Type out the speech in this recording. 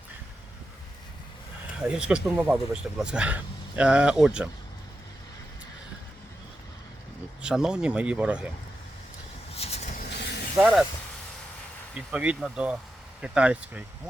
Гірсько-штурмова, вибачте, будь ласка. Отже, шановні мої вороги, зараз, відповідно до китайської